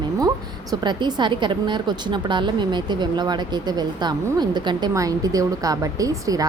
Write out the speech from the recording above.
మేము. సో ప్రతిసారి కరీంనగర్కి వచ్చినప్పుడల్లా మేమైతే వేములవాడకి అయితే వెళ్తాము, ఎందుకంటే మా ఇంటి దేవుడు కాబట్టి శ్రీ.